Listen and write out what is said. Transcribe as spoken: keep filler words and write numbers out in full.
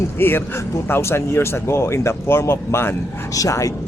Here two thousand years ago in the form of man. Siya ay